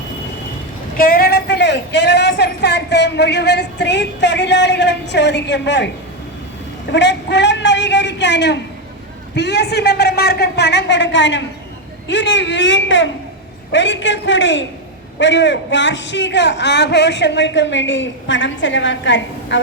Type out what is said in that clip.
കേരള സംസ്ഥാനത്തെ മുഴുവൻ സ്ത്രീ തൊഴിലാളികളും ചോദിക്കുമ്പോൾ ഇവിടെ കുളം നവീകരിക്കാനും PSC മെമ്പർമാർക്ക് പണം കൊടുക്കാനും ഇനി വീണ്ടും ഒരിക്കൽ കൂടി ഒരു വാർഷിക ആഘോഷങ്ങൾക്കും വേണ്ടി പണം ചെലവാക്കാൻ.